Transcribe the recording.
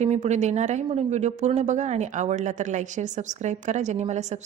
मी पुढे देणार आहे, म्हणून व्हिडिओ पूर्ण बघा आणि आवडला तर like, share, subscribe करा. ज्यांनी मला